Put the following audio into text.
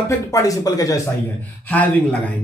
Perfect participle के जैसा ही है, हैविंग लगाएंगे।